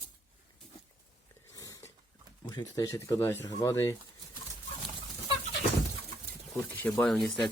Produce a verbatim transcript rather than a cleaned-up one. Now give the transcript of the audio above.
Musimy tutaj jeszcze tylko dodać trochę wody. Kurki się boją niestety.